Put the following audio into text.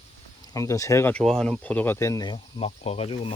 아무튼 새가 좋아하는 포도가 됐네요. 막 와가지고 막.